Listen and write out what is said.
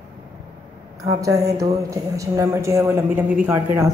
आप चाहें तो शिमला मिर्च जो है वो लंबी लंबी भी काट के डाल।